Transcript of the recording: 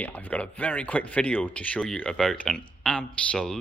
I've got a very quick video to show you about an absolute